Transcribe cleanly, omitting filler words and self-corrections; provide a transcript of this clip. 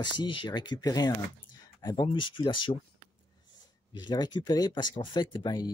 J'ai récupéré un banc de musculation. Je l'ai récupéré parce qu'en fait, ben,